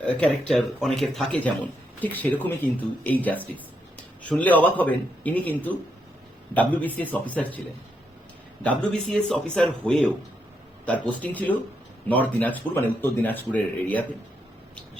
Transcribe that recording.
Character অনেকের থাকে যেমন, ঠিক সেরকমই কিন্তু এই জাস্টিস। শুনলে অবাক হবেন, ইনি কিন্তু ডাব্লিউবিসিএস অফিসার ছিলেন। ডাব্লিউবিসিএস অফিসার হয়েও তার পোস্টিং ছিল নর্থ দিনাজপুর, মানে উত্তর দিনাজপুরের এরিয়াতে।